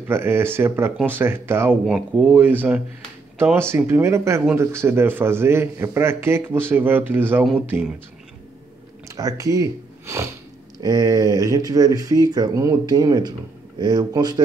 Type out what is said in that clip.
Se é para consertar alguma coisa. Então, assim, primeira pergunta que você deve fazer é para que que você vai utilizar o multímetro. Aqui, a gente verifica um multímetro, eu considero.